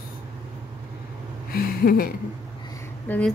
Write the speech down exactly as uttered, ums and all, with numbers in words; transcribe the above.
Lo